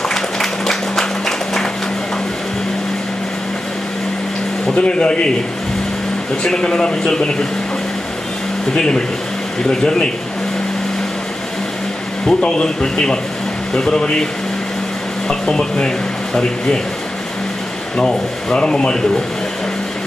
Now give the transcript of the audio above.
ಮೊದಲನೇದಾಗಿ Dakshina Kannada mutual benefit ನಿಧಿ limited, ಇದರ journey 2021 February 19ನೇ ತಾರೀಕಿಗೆ ನಾವು ಪ್ರಾರಂಭ ಮಾಡಿದೆವು.